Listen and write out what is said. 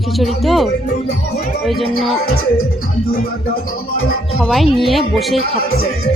খিচুড়ি তো ওই জন্য সবাই নিয়ে বসেই খাচ্ছে।